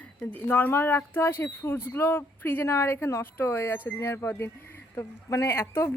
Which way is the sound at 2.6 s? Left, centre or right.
Left.